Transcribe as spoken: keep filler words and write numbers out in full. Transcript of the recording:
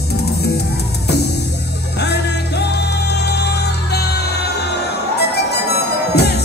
Anaconda.